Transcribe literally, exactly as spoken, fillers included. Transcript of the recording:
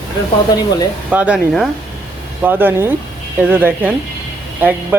এটা পাওদানি বলে। পাদানি না? পাদানি। এই যে দেখেন একবার।